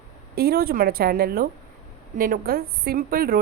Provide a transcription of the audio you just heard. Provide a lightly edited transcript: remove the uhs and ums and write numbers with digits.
ఈరోజు మన ఛానల్లో నేను ఒక సింపుల్.